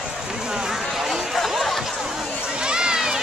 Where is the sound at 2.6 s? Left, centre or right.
Right.